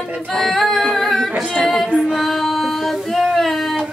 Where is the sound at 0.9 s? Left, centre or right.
Centre.